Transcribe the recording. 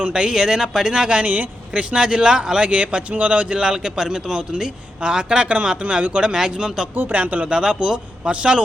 ఉంటాయి. ఏదైనా పడినా కానీ కృష్ణా జిల్లా అలాగే పశ్చిమ గోదావరి జిల్లాలకే పరిమితం అవుతుంది. అక్కడక్కడ మాత్రమే, అవి కూడా మ్యాక్సిమం తక్కువ ప్రాంతంలో. దాదాపు వర్షాలు.